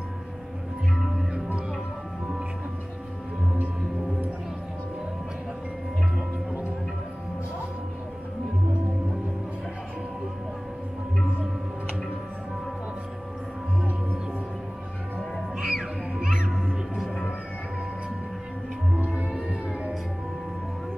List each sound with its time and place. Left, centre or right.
0.9 s music: centre
15.3 s music: centre
16.6 s music: centre
19.0 s music: right